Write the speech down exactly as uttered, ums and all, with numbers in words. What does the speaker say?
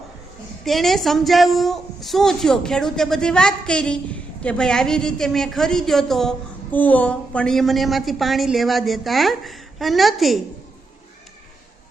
તેણે સમજાવ્યું શું થયો. ખેડૂતે બધી વાત કરી કે ભાઈ, આવી રીતે મેં ખરીદ્યો તો કૂવો, પણ એ મને એમાંથી પાણી લેવા દેતા નથી.